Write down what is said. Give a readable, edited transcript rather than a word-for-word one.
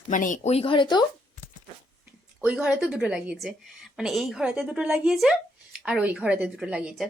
মানে ওই ঘরে তো দুটো লাগিয়েছে, মানে এই ঘরেতে দুটো লাগিয়েছে আর ওই ঘরেতে দুটো লাগিয়েছে।